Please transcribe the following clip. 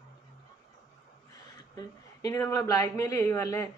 ഇനി നമ്മളെ black mail ചെയ്യുമല്ലേ?